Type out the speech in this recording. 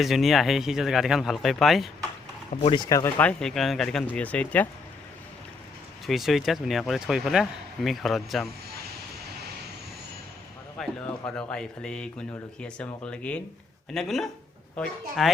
যোনে আহে সি যাতে গাড়ীখন ভালকৈ পায়, পৰিষ্কাৰকৈ পায়, সেইকাৰণে গাড়ীখন ধুই আছে এতিয়া। ধুইছোঁ এতিয়া, ধুনীয়া কৰি থৈ পেলাই আমি ঘৰত যাম। ঘৰত আহিলোঁ, ঘৰত আহি পেলাই গুণু ৰখি আছে মোক লাগিন, হয়নে গুণু? হয়।